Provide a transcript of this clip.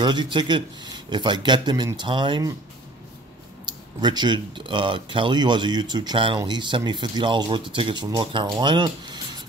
Jersey ticket. If I get them in time, Richard Kelly, who has a YouTube channel, he sent me $50 worth of tickets from North Carolina.